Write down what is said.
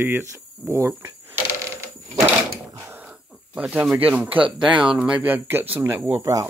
It's warped. But by the time we get them cut down, maybe I can cut some of that warp out.